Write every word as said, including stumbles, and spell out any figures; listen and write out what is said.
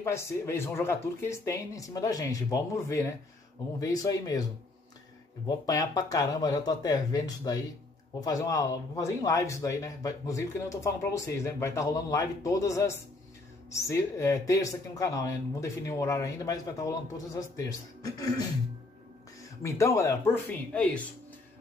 Vai ser, eles vão jogar tudo que eles têm em cima da gente. Vamos ver, né? Vamos ver isso aí mesmo. Eu vou apanhar pra caramba, já tô até vendo isso daí. Vou fazer uma, vou fazer em live isso daí, né? Vai, inclusive, que eu tô falando pra vocês, né? Vai estar rolando live todas as é, terças aqui no canal, né? Não vou definir um horário ainda, mas vai estar rolando todas as terças. Então, galera, por fim, é isso.